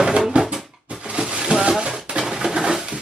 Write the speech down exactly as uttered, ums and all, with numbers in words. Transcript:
Boom. Wow.